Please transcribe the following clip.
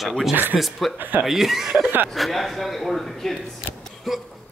Which is this place. Are you? So we accidentally ordered the kids.